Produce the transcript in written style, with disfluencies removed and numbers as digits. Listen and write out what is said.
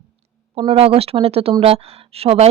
15 August মানে তো তোমরা সবাই।